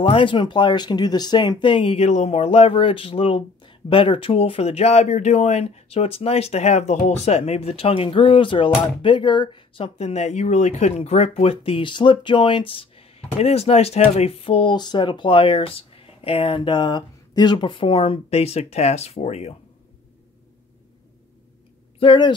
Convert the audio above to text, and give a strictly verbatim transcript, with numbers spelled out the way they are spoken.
Linesman pliers can do the same thing. You get a little more leverage, a little better tool for the job you're doing. So it's nice to have the whole set. Maybe the tongue and grooves are a lot bigger, something that you really couldn't grip with the slip joints. It is nice to have a full set of pliers, and uh, these will perform basic tasks for you. There it is.